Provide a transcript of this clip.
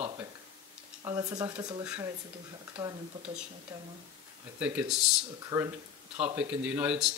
Topic. Але це завжди залишається дуже актуальним, поточною темою. I think it's a current topic in the United